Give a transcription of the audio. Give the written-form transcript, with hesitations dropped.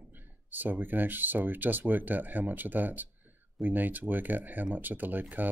So we can actually, so we've just worked out how much of that. We need to work out how much of the lead carbonate.